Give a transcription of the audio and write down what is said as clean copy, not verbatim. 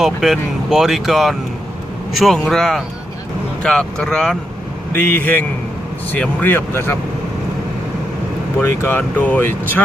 ก็เป็นบริการ ช่วงล่าง จากร้านดีเฮงเสียมเรียบนะครับ บริการโดยช่าง